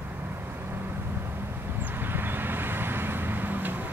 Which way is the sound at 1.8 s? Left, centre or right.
Right.